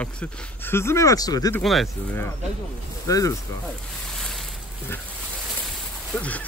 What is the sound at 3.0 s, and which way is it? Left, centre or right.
Speech, centre.